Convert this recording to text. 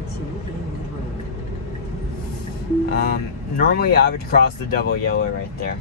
Normally I would cross the double yellow right there.